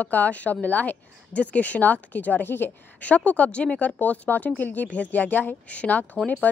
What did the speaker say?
का शव मिला है, जिसकी शिनाख्त की जा रही है। शव को कब्जे में कर पोस्टमार्टम के लिए भेज दिया गया है। शिनाख्त होने पर।